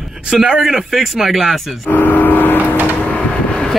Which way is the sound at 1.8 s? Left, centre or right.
Left.